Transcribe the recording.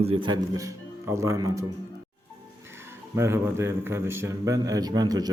Yeterlidir. Allah'a emanet olun. Merhaba değerli kardeşlerim, ben Ercüment Hoca.